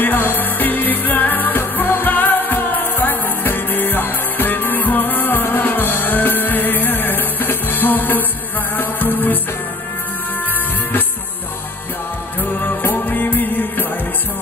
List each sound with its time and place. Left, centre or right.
0.0 s music: left
12.4 s music: left